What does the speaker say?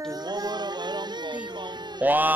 Wow.